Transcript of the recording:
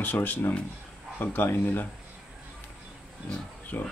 Source ng pagkain nila. Yeah. So,